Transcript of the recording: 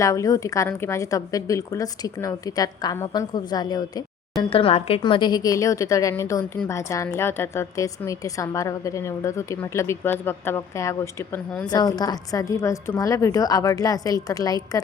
लावली होती, कारण की माझी तब्येत बिलकुलच ठीक नव्हती, त्यात कामं पण खूप झाले होते. नंतर मार्केटमध्ये हे गेले होते, तर यांनी 2-3 भाज्या आणल्या होत्या, तर तेच मी इथे सांबार वगैरे निवडत होती. म्हटलं बिग बॉस बघता बघता ह्या गोष्टी पण होऊन जातील. होता आजचा दिवस. तुम्हाला व्हिडिओ आवडला असेल तर लाईक करा.